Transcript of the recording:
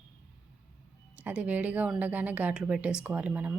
అది వేడిగా ఉండగానే ఘాట్లు పెట్టేసుకోవాలి మనము.